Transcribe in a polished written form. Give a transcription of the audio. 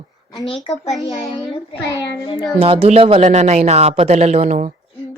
అనేక పర్యాయములు ప్రయాణంలో, నదుల వలననైన ఆపదలలోను.